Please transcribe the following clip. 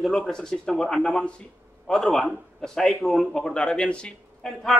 The low pressure system over Andaman Sea. Other one, the cyclone over the Arabian Sea, and third